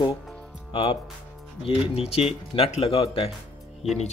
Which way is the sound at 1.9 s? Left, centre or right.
Left.